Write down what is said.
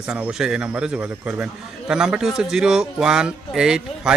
চান অবশ্যই এই নাম্বারে যোগাযোগ করবেন। তার নাম্বারটি হচ্ছে 0185।